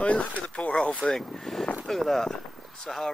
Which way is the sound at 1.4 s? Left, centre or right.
Centre.